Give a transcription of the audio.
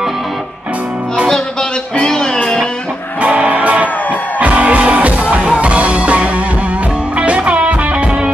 How's everybody feeling?